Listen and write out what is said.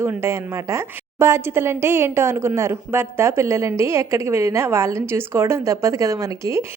ఉంటాయన్నమాట. బాధ్యతలంటే ఏంటో అనుకున్నారు, భర్త పిల్లలండి. ఎక్కడికి వెళ్ళినా వాళ్ళని చూసుకోవడం తప్పదు కదా మనకి.